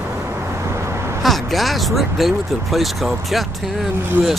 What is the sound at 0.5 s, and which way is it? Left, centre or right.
Vehicle, right.